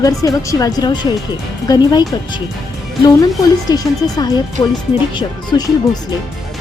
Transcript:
नगरसेवक शिवाजीराव शेळके, गणीबाई कच्छी, लोणंद पोलीस स्टेशनचे सहाय्यक पोलीस निरीक्षक सुशील भोसले.